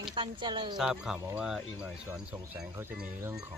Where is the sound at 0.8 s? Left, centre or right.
Centre.